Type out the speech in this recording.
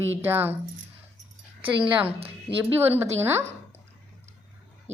Beta. சரிங்களா? இது எப்படி வரும்னு பார்த்தீங்கன்னா,